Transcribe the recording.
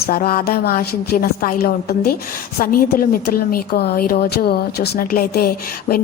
ఆదాయం ఆశించిన స్థాయిలో ఉంటుంది. సన్నిహితులు, మిత్రులు మీకు ఈరోజు చూసినట్లయితే.